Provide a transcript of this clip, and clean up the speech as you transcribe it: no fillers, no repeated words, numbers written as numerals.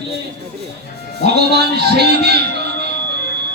ভগবান সেই দিন।